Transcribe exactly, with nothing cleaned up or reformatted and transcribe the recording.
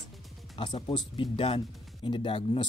are supposed to be done in the diagnosis.